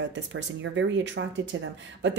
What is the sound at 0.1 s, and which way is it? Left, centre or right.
A woman's voice, right.